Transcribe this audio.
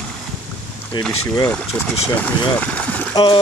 Maybe she will, just to shut me up.